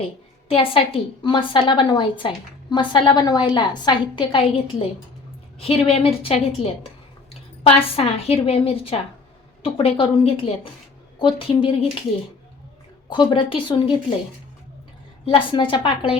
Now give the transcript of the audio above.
त्यासाठी मसाला बनवायचा आहे. मसाला बनवायला साहित्य काय घेतलं आहे? हिरव्या मिरच्या घेतल्यात, 5-6 हिरव्या मिरच्या तुकडे करून घेतल्यात. कोथिंबीर घेतली, खोबरं किसून घेतलं आहे, लसणाच्या पाकळ्या.